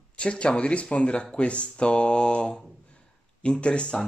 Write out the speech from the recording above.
Cerchiamo di rispondere a questo interessante.